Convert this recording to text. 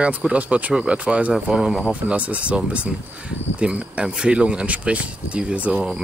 Ganz gut aus bei TripAdvisor. Wollen wir mal hoffen, dass es so ein bisschen den Empfehlungen entspricht, die wir so